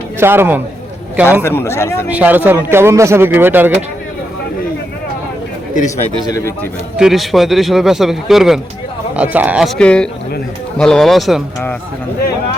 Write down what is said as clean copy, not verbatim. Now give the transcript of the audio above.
4 মন। কেমন? 4.5 মণ। 4.5 মণ। কেমন বেচা বিক্রি ভাই টার্গেট? 30-35 হলে বিক্রি ভাই। 30-35 হলে বেচা বিক্রি করবেন। আচ্ছা, আজকে ভালো ভালো আছেন?